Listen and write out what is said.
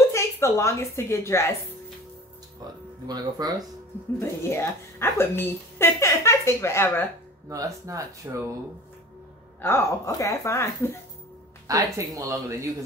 Who takes the longest to get dressed? What, you want to go first? Yeah, I put me. I take forever. No, that's not true. Oh, okay, fine. I take more longer than you because